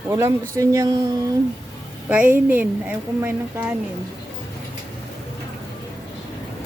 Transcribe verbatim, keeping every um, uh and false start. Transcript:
Ulam gusto niyang kainin. Ayaw kumain ng kanin.